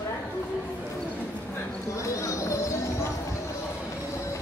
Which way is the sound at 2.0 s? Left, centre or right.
Left.